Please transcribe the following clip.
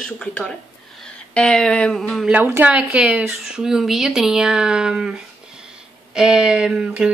Suscriptores. La última vez que subí un vídeo tenía creo.